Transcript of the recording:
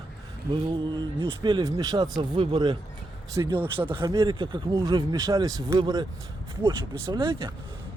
Мы не успели вмешаться в выборы в Соединенных Штатах Америки, как мы уже вмешались в выборы в Польше. Представляете?